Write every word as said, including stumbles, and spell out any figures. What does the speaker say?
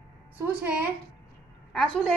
શું છે આ? શું?